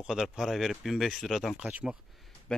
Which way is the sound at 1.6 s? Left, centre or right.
Right.